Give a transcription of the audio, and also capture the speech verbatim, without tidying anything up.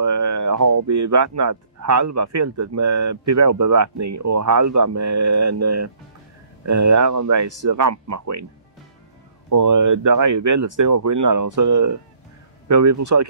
Har vi vattnat halva fältet med pivotbevattning och halva med en R M V:s rampmaskin. Och där är ju väldigt stora skillnader, så får vi försöka.